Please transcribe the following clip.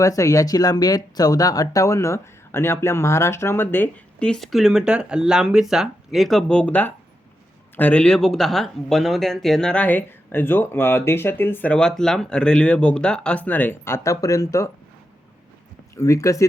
याची लांबी आहे 1458 आणि आपल्या महाराष्ट्रामध्ये 30 किलोमीटर लांबीचा एक बोगदा, रेल्वे बोगदा हा बनवण्यात येणार आहे, जो देशातील सर्वात लांब रेल्वे बोगदा असणार आहे. आतापर्यंत विकसित.